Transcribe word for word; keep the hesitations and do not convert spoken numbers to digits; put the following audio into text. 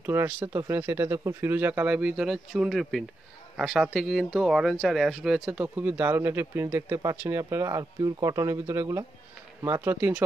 নতুন আসছে। তো ফ্রেন্ডস, এটা দেখুন ফিরোজা কালারের ভিতরে চুনরি প্রিন্ট, আর সাথে কিন্তু অরেঞ্জ আর অ্যাশ রয়েছে। তো খুবই দারুণ একটি প্রিন্ট দেখতে পাচ্ছেন আপনারা। আর পিওর কটনের ভিতরে এগুলো মাত্র তিনশো।